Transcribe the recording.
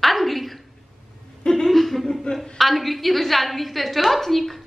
Anglik. Anglik, nie dość, że Anglik, to jeszcze lotnik.